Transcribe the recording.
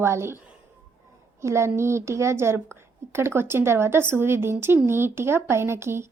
ఇలా నీట్గా ఇక్కడికి వచ్చిన తర్వాత సూది దించి నీట్గా పైనకి.